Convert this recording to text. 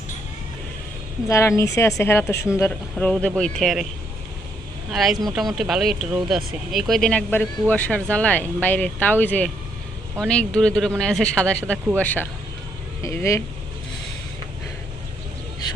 যারা নিচে আছে হেরা তো সুন্দর রৌদে বইতে আরে। আর আজ মোটামুটি ভালোই একটু রোদ আছে। এই কয়দিন একবারে কুয়াশার জ্বালায় বাইরে, তাও যে অনেক দূরে দূরে মনে আছে সাদা সাদা কুয়াশা। এই যে।